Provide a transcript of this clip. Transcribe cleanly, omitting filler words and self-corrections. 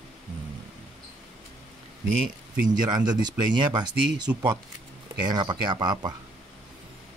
Ini finger under display-nya pasti support, kayak nggak pakai apa-apa.